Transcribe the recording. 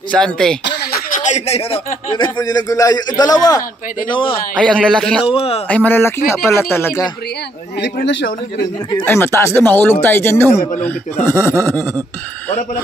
Saan, te? Ayun na yun. Oh. Yun ay po yun ang gulay. Dalawa! Pwede Dalawa. Ay, ang lalaki nga. Dalawa. Ay, malalaki nga pala talaga. Libre yan. Libre na siya. Libre. Ay, mataas na, mahulog tayo dyan nung. Malungkit ka na. Para pala.